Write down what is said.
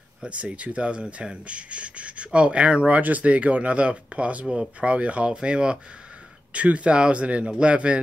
Let's see, 2010. Oh, Aaron Rodgers. There you go. Another possible, probably a Hall of Famer. 2011.